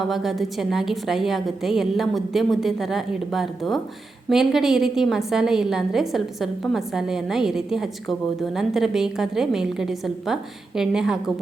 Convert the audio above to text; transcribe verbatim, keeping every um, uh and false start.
ಆವಾಗ ಅದು ಚೆನ್ನಾಗಿ ಫ್ರೈ ಆಗುತ್ತೆ. ಎಲ್ಲ ಮುದ್ದೆ ಮುದ್ದೆ ಥರ ಇಡಬಾರ್ದು. ಮೇಲ್ಗಡೆ ಈ ರೀತಿ ಮಸಾಲೆ ಇಲ್ಲ ಅಂದರೆ ಸ್ವಲ್ಪ ಸ್ವಲ್ಪ ಮಸಾಲೆಯನ್ನು ಈ ರೀತಿ ಹಚ್ಕೋಬೋದು. ನಂತರ ಬೇಕಾದರೆ ಮೇಲ್ಗಡೆ ಸ್ವಲ್ಪ ಎಣ್ಣೆ ಹಾಕೋಬೋದು.